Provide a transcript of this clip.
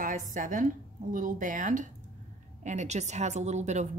Size 7, a little band, and it just has a little bit of